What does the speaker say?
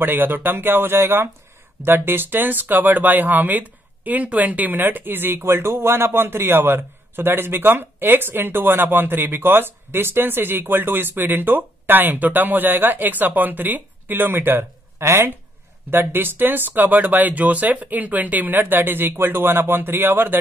पड़ेगा। तो term क्या हो जाएगा, the distance covered by Hamid in 20 minute is equal to 1/3 hour. So that is become x into 1/3 because distance is equal to speed into time. तो term हो जाएगा x/3 kilometre. And the distance covered by Joseph in 20 minute that is equal to 1/3 hour, that